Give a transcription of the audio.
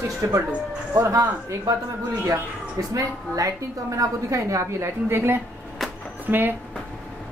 6222। और हाँ, एक बात तो मैं भूल ही गया, इसमें लाइटिंग तो मैंने आपको दिखाई नहीं, आप ये लाइटिंग देख लें। इसमें।